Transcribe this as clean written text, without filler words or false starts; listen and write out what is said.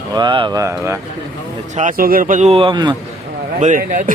વાહ વાહ વાહ. છાસ વગર પાછું આમ બધે.